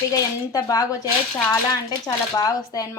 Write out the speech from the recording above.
ఎంత బాగా వచ్చాయో, చాలా అంటే చాలా బాగా వస్తాయి.